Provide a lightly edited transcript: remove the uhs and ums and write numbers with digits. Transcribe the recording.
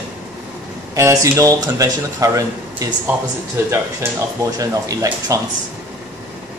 And as you know, conventional current is opposite to the direction of motion of electrons.